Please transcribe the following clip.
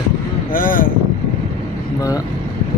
हा. बघा.